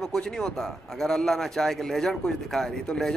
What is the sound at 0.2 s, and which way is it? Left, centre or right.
A man's voice, centre.